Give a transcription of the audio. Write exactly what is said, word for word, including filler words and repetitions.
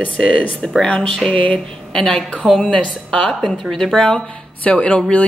This is the brown shade, and I comb this up and through the brow, so it'll really